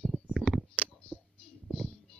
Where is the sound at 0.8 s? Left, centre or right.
Right.